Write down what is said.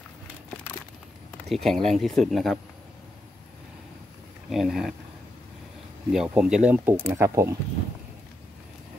ที่แข็งแรงที่สุดนะครับ นี่นะฮะ เดี๋ยวผมจะเริ่มปลูกนะครับผม